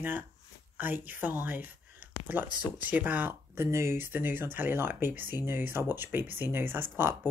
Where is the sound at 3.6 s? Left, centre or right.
Right.